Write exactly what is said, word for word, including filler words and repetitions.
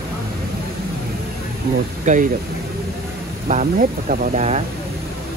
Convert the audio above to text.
Một cây được bám hết vào cả vào đá.